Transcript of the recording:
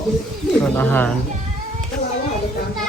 ส่วนอาหาร